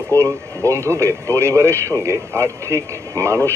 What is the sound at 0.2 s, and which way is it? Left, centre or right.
Speech, right.